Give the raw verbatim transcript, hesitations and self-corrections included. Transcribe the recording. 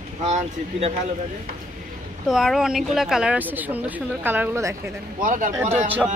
তো আরো অনেকগুলো কালার আছে, সুন্দর সুন্দর কালারগুলো দেখিয়ে দেন। এটা হচ্ছে।